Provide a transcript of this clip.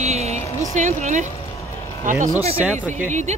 No centro, né? Ela tá no centro aqui.